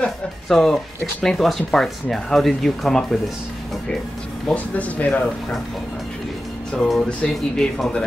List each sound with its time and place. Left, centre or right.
0.0 s speech: centre
4.5 s speech: centre
7.0 s speech: centre